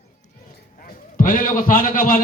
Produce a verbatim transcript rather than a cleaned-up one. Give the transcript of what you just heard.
ప్రజల యొక్క సాధక బాధ.